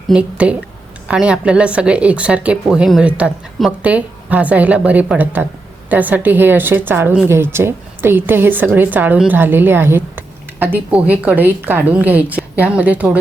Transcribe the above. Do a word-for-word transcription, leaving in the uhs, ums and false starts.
निघते आणि आपल्याला सगळे एकसारखे पोहे मिळतात, मग ते भाजायला बरे पडतात. त्यासाठी हे असे चाळून घ्यायचे. तर इथे हे सगळे चाळून झालेले आहेत. आधी पोहे कढईत काढून घ्यायचे. यामध्ये थोडं.